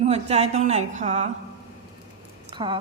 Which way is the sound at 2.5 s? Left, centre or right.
Centre.